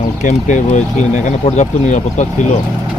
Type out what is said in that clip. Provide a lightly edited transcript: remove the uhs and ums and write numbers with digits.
ক্যাম্পে রয়েছিলেন, এখানে পর্যাপ্ত নিরাপত্তা ছিল?